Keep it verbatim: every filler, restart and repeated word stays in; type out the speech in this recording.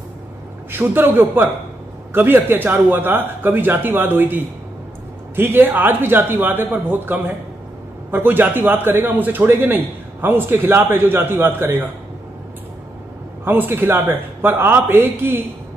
शूद्रों के ऊपर कभी अत्याचार हुआ था, कभी जातिवाद हुई थी, ठीक है, आज भी जातिवाद है पर बहुत कम है। पर कोई जातिवाद करेगा हम उसे छोड़ेंगे नहीं, हम उसके खिलाफ है जो जातिवाद करेगा, हम उसके खिलाफ है। पर आप एक ही।